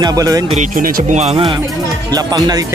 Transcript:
Binabalatan, diretso na yun sa bunganga. Lapang na.